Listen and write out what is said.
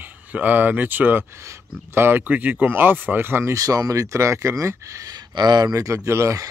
Net so, daai quickie kom af. Hy gaan nie saam met die trekker nie. Net dat julle